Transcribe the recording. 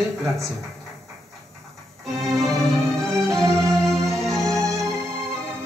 Grazie.